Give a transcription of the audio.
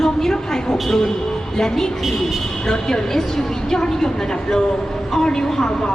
ลมนิรภัย 6 รุ่น และนี่คือรถยนต์ SUV ยอดนิยมระดับโลก All New Haval.